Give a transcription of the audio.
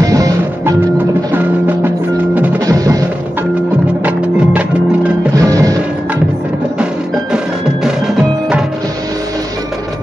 (no speech)